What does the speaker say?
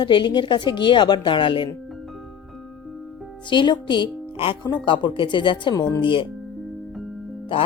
রেলিংয়ের কাছে গিয়ে আবার দাঁড়ালেন। স্ত্রীলোকটি এখনো কাপড় কেচে যাচ্ছে মন দিয়ে। তার।